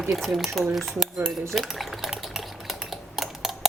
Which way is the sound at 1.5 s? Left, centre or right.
Centre.